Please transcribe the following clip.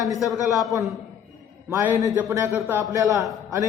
निसर्गाला आपण मायेने जपण्याकरता आपल्याला अनेक.